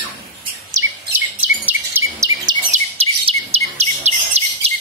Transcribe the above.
(no speech)